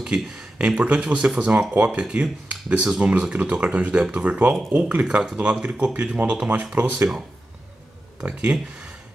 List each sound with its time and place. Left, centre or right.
0.0 s speech: centre
8.2 s speech: centre